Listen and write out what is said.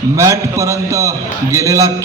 मॅटपर्यंत गेलेला.